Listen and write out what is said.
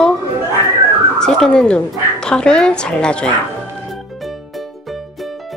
찌르는 눈 털을 잘라줘요.